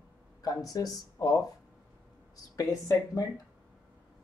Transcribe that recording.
Consists of space segment.